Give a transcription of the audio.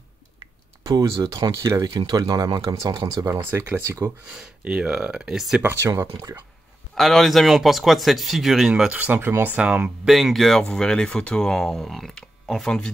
Pose tranquille avec une toile dans la main comme ça en train de se balancer, classico. Et c'est parti, on va conclure. Alors les amis, on pense quoi de cette figurine? Bah tout simplement, c'est un banger. Vous verrez les photos en fin de vidéo.